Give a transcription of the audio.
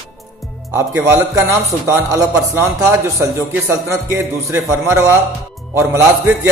आपके वालिद का नाम सुल्तान अलप अरसलान था, जो सलजोकी सल्तनत के दूसरे फरमारवा और मलाजगिर्द।